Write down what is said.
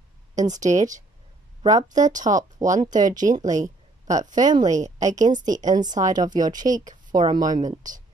Instead, rub the top one-third gently but firmly against the inside of your cheek for a moment.